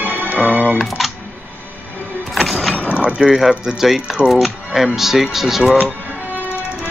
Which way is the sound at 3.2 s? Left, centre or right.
Centre.